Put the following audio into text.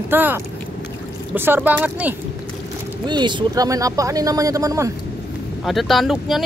Mantap. Besar banget nih. Wih, Ultraman apa nih namanya teman-teman? Ada tanduknya nih.